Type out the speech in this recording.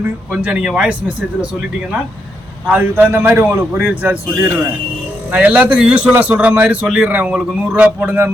கொஞ்சம் நீங்கள் வாய்ஸ் மெசேஜில் சொல்லிட்டீங்கன்னா அதுக்கு தகுந்த மாதிரி உங்களுக்கு கொரியர் சார்ஜ் சொல்லிடுவேன். நான் எல்லாத்துக்கும் யூஸ்ஃபுல்லாக சொல்கிற மாதிரி சொல்லிடுறேன். உங்களுக்கு 100 ரூபா போடுங்க.